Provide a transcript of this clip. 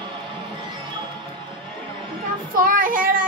Look how far ahead.